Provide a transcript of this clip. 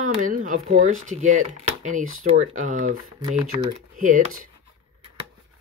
Common, of course, to get any sort of major hit.